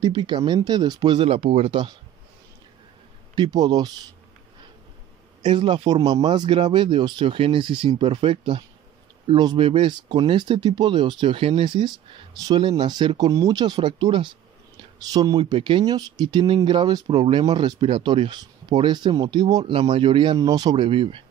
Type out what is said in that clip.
Típicamente después de la pubertad. Tipo 2. Es la forma más grave de osteogénesis imperfecta. Los bebés con este tipo de osteogénesis suelen nacer con muchas fracturas, son muy pequeños y tienen graves problemas respiratorios. Por este motivo, la mayoría no sobrevive.